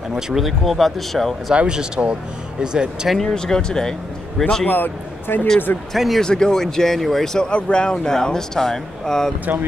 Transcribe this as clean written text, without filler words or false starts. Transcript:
And what's really cool about this show, as I was just told, is that 10 years ago today, Richie... Not, well, 10 years ago in January, so around now. Around this time. Tell me.